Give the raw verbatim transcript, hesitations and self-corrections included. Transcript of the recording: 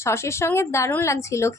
সসের সঙ্গে দারুণ লাগছিল।